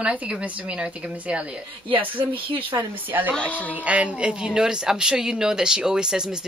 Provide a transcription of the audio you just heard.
When I think of Missdemeanor, I think of Missy Elliott. Yes, because I'm a huge fan of Missy Elliott, actually. And if you notice, I'm sure you know that she always says Miss.